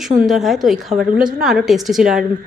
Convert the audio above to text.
সুন্দর হয়। তো এই খাবারগুলো যেন আরও টেস্টি ছিল। আর।